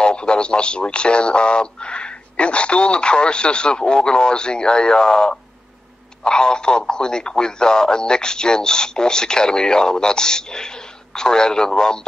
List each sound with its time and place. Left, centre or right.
0.0 s speech: left